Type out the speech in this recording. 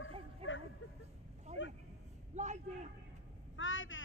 Lie down. Lie down. Bye,